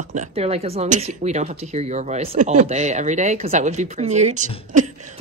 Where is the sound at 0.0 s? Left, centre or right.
Right.